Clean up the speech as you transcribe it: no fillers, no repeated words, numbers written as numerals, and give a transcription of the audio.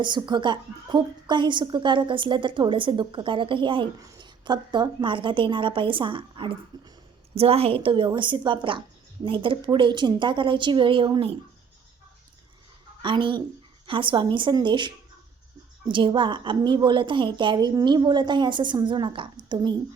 खूप काही सुखकारक असलं तर थोडंसं दुःखकारकही आहे. फक्त मार्गात येणारा पैसा जो आहे तो व्यवस्थित वापरा, नाहीतर पुढे चिंता करायची वेळ येऊ नये. आणि हा स्वामी संदेश जेव्हा मी बोलत आहे त्यावेळी मी बोलत आहे असं समजू नका तुम्ही.